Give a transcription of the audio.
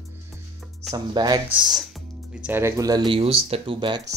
Some bags which I regularly use, the two bags.